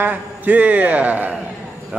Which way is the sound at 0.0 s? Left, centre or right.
Centre.